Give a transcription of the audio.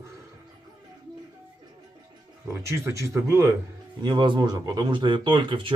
Чисто-чисто было невозможно, потому что я только вчера.